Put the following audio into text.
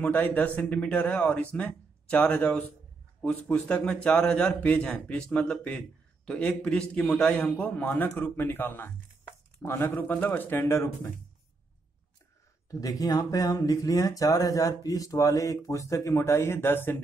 मोटाई 10 सेंटीमीटर है और इसमें 4000 उस पुस्तक में 4000 पेज हैं। पृष्ठ मतलब पेज। तो एक पृष्ठ की मोटाई हमको मानक रूप में निकालना है। मानक रूप मतलब स्टैंडर्ड रूप में। तो देखिए यहाँ पे हम लिख लिए हैं 4000 पृष्ठ वाले एक पुस्तक की मोटाई है 10 सेंटीमीटर।